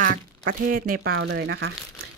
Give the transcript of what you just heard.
ประเทศเนปาลเลยนะคะ